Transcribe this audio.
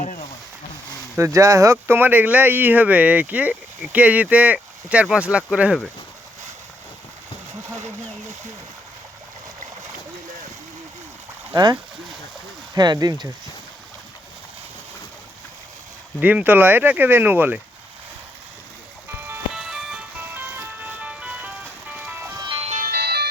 তো যাই হোক, তোমার এগুলা ই হবে কি কেজিতে 4-5 লাখ করে হবে। হ্যাঁ হ্যাঁ, ডিম ছাড়ছে, ডিম তো লয়, এটাকে রেনু বলে।